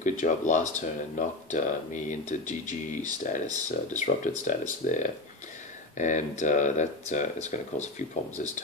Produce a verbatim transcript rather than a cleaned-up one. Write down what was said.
Good job last turn and knocked uh, me into G G status, uh, disrupted status there. And uh, that uh, is gonna cause a few problems this turn.